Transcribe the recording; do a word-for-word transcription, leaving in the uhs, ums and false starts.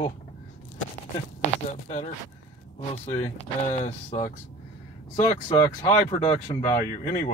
Is that better? We'll see. Uh, sucks. Sucks, sucks. High production value. Anyway.